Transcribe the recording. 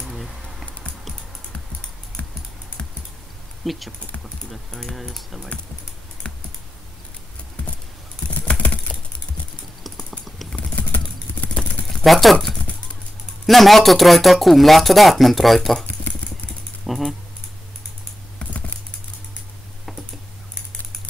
Mit csapok a fületre, hogy ezt te vagy? Látod? Nem hatott rajta a kum, látod, átment rajta. Uh-huh.